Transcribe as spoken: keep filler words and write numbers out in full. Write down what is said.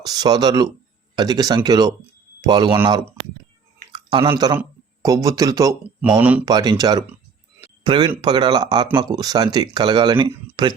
సోదరులు అధిక సంఖ్యలో పాల్గొన్నారు. అనంతరం కొవ్వొత్తులతో మౌనం పాటించారు. ప్రవీణ్ పగడాల ఆత్మకు శాంతి కలగాలని.